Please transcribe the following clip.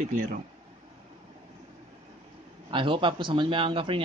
लिख ले रहा हूँ। I hope आपको समझ में आएगा फ्रेंड।